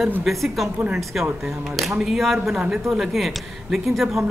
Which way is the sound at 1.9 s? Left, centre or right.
Centre.